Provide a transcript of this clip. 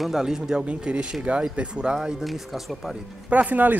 Vandalismo de alguém querer chegar e perfurar e danificar sua parede. Para finalizar,